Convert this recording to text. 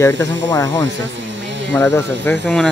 Y ahorita son como a las 11. Como a las 12. Entonces son unas